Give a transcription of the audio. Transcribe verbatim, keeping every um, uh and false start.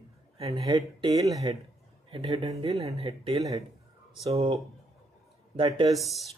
and head, tail, head, head, head and tail, and head, tail, head. So that is